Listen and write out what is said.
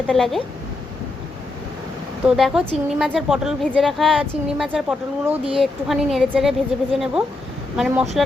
লাগে। তো দেখো চিংড়ি মাছ আর পটল ভেজে রাখা চিংড়ি মাছ আর পটলগুলোও দিয়ে একটুখানি নেড়ে চেড়ে ভেজে ভেজে নেব, মানে মশলা।